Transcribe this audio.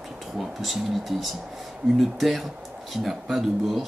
Trois possibilités ici. Une terre qui n'a pas de bord.